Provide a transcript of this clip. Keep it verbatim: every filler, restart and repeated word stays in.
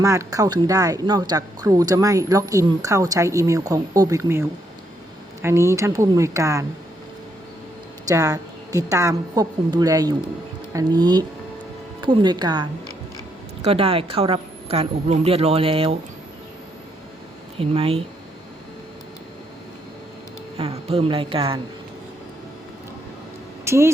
มารถเข้าถึงได้นอกจากครูจะไม่ล็อกอินเข้าใช้อีเมลของ o b e c Mail อันนี้ท่านผู้อำนวยการ จะติดตามควบคุมดูแลอยู่ อันนี้ผู้อำนวยการก็ได้เข้ารับการอบรมเรียบร้อยแล้ว เห็นไหมอ่าเพิ่มรายการ ทีนี้